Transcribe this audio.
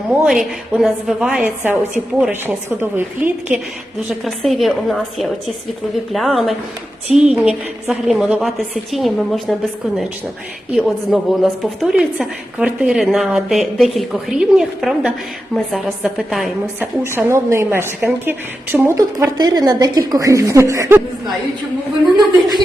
Морі у нас звиваються оці поручні сходової клітки, дуже красиві у нас є оці світлові плями, тіні. Взагалі милуватися тінями можна безконечно. І от знову у нас повторюються квартири на декількох рівнях, правда? Ми зараз запитаємося у шановної мешканки, чому тут квартири на декількох рівнях? Не знаю, чому вони на.